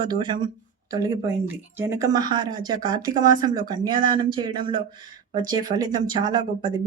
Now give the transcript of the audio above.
దోషం తొలగిపోయింది. జనక మహారాజా, కార్తీక మాసంలో కన్యాదానం చేయడంలో వచ్చే ఫలితం చాలా గొప్పది.